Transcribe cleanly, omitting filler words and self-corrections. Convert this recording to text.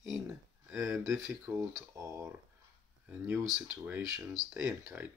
In difficult or new situations, they